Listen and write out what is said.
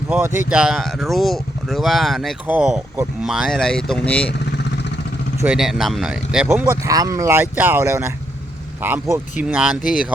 พอที่จะรู้หรือว่าในข้อกฎหมายอะไรตรงนี้ ช่วยแนะนำหน่อย แต่ผมก็ถามหลายเจ้าแล้วนะ ถามพวกทีมงานที่เขา